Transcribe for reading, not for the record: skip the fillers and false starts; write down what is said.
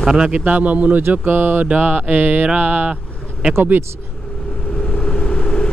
Karena kita mau menuju ke daerah Echo Beach.